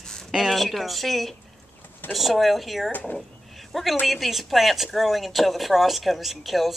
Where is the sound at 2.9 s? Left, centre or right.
Left.